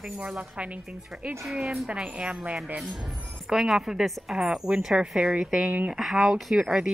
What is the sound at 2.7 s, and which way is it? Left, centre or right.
Speech, centre.